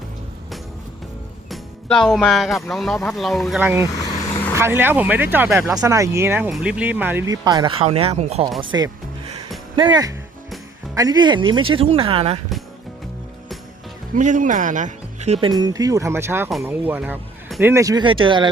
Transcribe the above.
เรามากับน้องน็อปครับเรากำลัง คราวที่แล้วผมไม่ได้จอดแบบลักษณะอย่างนี้นะ ผมรีบๆมารีบๆไปนะคราวนี้ผมขอเสพ นี่ไง อันนี้ที่เห็นนี้ไม่ใช่ทุ่งนานะ ไม่ใช่ทุ่งนานะ คือเป็นที่อยู่ธรรมชาติของน้องวัวนะครับนี่ในชีวิตเคยเจออะไร